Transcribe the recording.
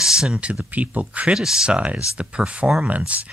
Listen to the people criticize the performance.